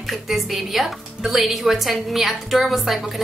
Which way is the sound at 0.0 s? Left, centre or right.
Centre.